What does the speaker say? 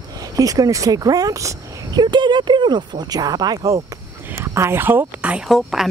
He's going to say, Gramps, you did a beautiful job, I hope. I hope I'm